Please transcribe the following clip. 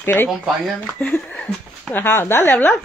Ok. Acompáñame. Ajá, dale, habla.